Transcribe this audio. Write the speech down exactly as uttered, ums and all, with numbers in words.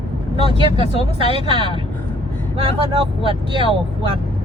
น้องเคียบก็สงสัยค่ะ ว่าเพิ่นเอาขวดแก้วขวด